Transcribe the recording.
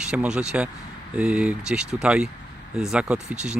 Możecie gdzieś tutaj zakotwiczyć.